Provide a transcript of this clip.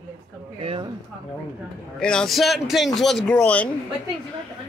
You know, certain things was growing. But things you have to.